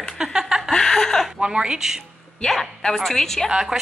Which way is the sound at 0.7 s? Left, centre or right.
Centre.